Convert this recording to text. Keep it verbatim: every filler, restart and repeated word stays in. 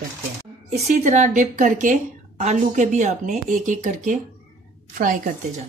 करते हैं। इसी तरह डिप करके आलू के भी आपने एक एक करके फ्राई करते जाना।